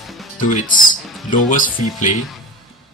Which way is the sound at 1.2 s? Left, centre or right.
Left.